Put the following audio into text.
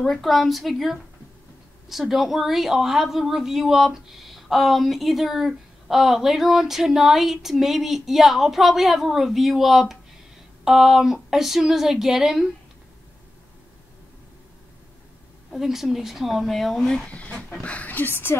Rick Grimes figure. So don't worry, I'll have the review up either later on tonight, maybe, yeah, I'll probably have a review up as soon as I get him. I think somebody's calling me. Let me just